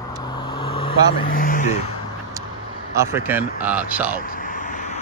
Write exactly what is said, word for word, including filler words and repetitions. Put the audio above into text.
Kwame, the African uh, child.